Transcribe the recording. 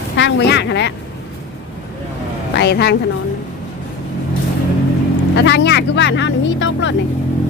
ทางบ่ยากหั้นแหละ ไปทางถนน ถ้าทางยากคือบ้านเฮานี่มีตกรถนี่